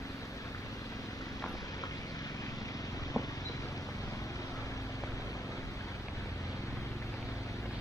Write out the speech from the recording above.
(no speech)